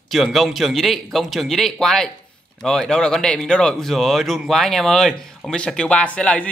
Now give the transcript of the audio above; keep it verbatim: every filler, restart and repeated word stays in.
Trưởng gông trưởng gì đi, gông trưởng gì đi, qua đây. Rồi, đâu rồi con đệ mình đâu rồi? Ui giời, run quá anh em ơi. Không biết skill ba sẽ là cái gì.